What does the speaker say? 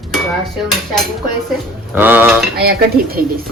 તો આ સેવનું શાક ઉકળે છે. અહીંયા કઢી થઈ ગઈ છે.